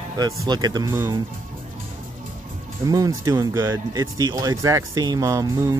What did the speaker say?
Let's look at the moon. The moon's doing good. It's the exact same moon.